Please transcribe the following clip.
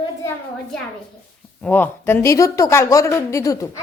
મજા આવે છે. વો તને દીધું જ તું કાલ, ગોદડું જ દીધું તું.